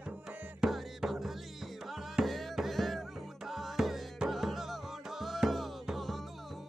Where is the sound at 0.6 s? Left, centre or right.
Centre.